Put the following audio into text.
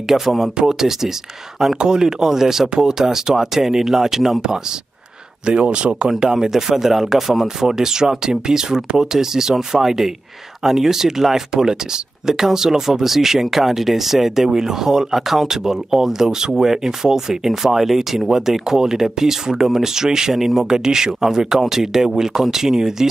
Government protests and called on their supporters to attend in large numbers. They also condemned the federal government for disrupting peaceful protests on Friday and used live bullets. The Council of Opposition candidates said they will hold accountable all those who were involved in violating what they called a peaceful demonstration in Mogadishu and recounted they will continue this.